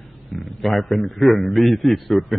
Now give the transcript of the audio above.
กลายเป็นเครื่องดีที่สุด